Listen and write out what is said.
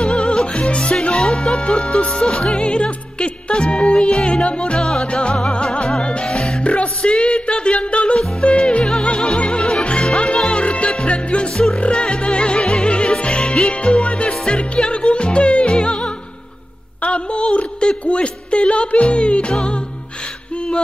Se nota por tus ojeras que estás muy enamorada. Rosita de Andalucía, amor te prendió en sus redes y puede ser que algún día amor te cueste la vida.